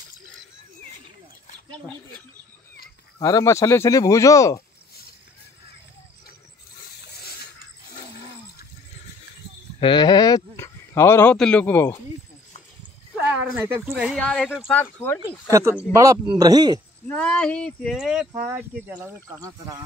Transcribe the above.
अरे मछली उछली भूजो। है और हो तिल्लू बाबू। सार नहीं तो तू रही यार, है तो सार छोड़ दी। क्या तो बड़ा रही? नहीं, ते फाट के जलावे कहाँ करा।